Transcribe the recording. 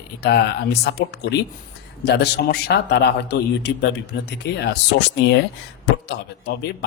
এটা আমি সাপোর্ট করি। যাদের সমস্যা তারা হয়তো ইউটিউব বা বিভিন্ন থেকে সোর্স নিয়ে পড়তে হবে। তবে।